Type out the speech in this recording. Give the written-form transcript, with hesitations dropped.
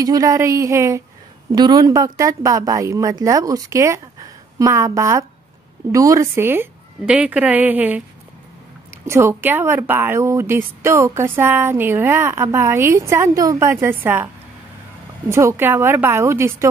झुला रही है. दुरून बघतात बाबाई, मतलब उसके माँ बाप दूर से देख रहे हैं. झोक्यावर बाळू दिसतो कसा, निळ्या आभाळी चांदोबा जसा. झोक्यावर बाळू दिसतो.